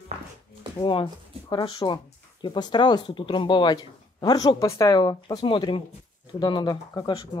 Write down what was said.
О, хорошо. Я постаралась тут утрамбовать. Горшок поставила. Посмотрим. Туда надо какашек.